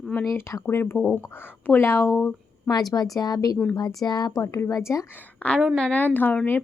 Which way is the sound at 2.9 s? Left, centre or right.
Left.